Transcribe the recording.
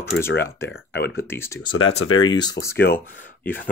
Cruiser out there, I would put these two. So that's a very useful skill, even